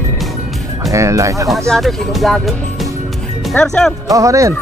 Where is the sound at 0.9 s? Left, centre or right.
Right.